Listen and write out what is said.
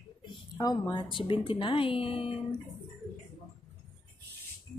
How much? 79.